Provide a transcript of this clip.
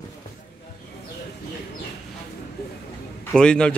Original.